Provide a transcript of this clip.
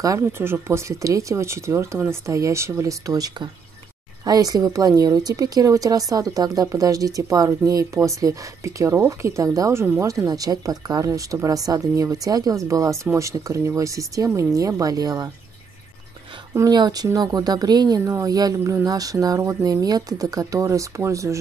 Подкармливать уже после третьего-четвертого настоящего листочка. А если вы планируете пикировать рассаду, тогда подождите пару дней после пикировки, и тогда уже можно начать подкармливать, чтобы рассада не вытягивалась, была с мощной корневой системой, не болела. У меня очень много удобрений, но я люблю наши народные методы, которые использую уже.